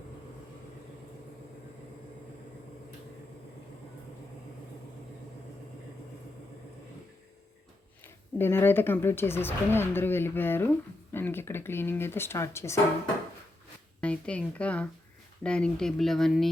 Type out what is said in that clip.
Dinner అయితే complete చేసేసుకొని అందరూ వెళ్ళిపోయారు. నేను ఇక్కడ క్లీనింగ్ అయితే స్టార్ట్ చేశాను. అయితే ఇంకా డైనింగ్ టేబుల్ అవన్నీ.